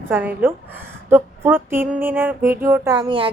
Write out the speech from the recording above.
পাকিস্তানি লোক। তো পুরো 3 দিনের ভিডিওটা আমি।